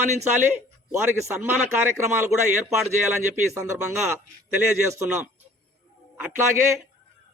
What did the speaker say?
సన్మానించాలి, వారికి సన్మాన కార్యక్రమాలు కూడా ఏర్పాటు చేయాలని చెప్పి ఈ సందర్భంగా తెలియజేస్తున్నాం. అట్లాగే.